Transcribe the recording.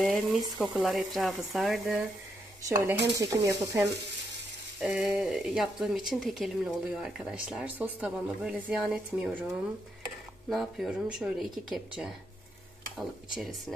Mis kokular etrafı sardı. Şöyle hem çekim yapıp hem yaptığım için tek elimle oluyor arkadaşlar. Sos tavamı böyle ziyan etmiyorum. Ne yapıyorum? Şöyle iki kepçe alıp içerisine.